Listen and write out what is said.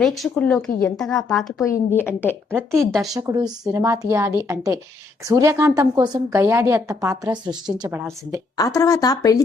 ప్రేక్షకుల్లోకి ఎంతగా పాకిపోయింది అంటే ప్రతి దర్శకుడు సినిమా తీయాలి అంటే సూర్యకాంతం కోసం గయ్యాడి అత్త పాత్ర సృష్టించబడాల్సిందే. ఆ తర్వాత పెళ్లి